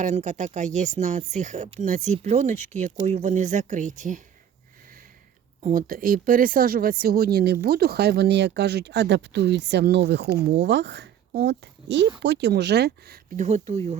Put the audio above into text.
Така є на цій пленочці, якою вони закриті. От, і пересаджувати сьогодні не буду, хай вони, як кажуть, адаптуються в нових умовах. От, і потім вже підготую.